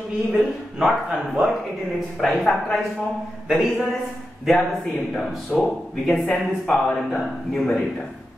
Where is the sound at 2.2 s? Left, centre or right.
Centre.